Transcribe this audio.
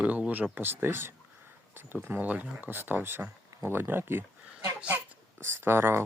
Вигул уже пастись. Це тут молодняк остався. Молодняк і стара.